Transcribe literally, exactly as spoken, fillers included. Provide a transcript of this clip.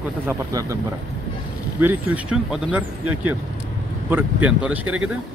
Katta zooparklardan biri. Bu yerga kirish uchun odamlar yoki bir pen to'lash kerak edi.